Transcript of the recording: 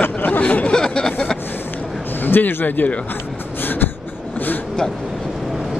Денежное дерево. Так.